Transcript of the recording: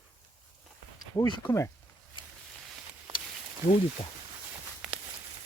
오, 시큼해. 요거도 있다.